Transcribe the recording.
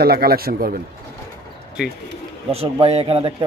Collection করবেন। দর্শক ভাই, এখানে দেখতে।